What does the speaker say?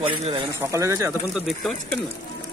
কোয়ালিটিটা দেখেন, সকালে গেছে, এতক্ষণ তো দেখতে পাচ্ছেন না।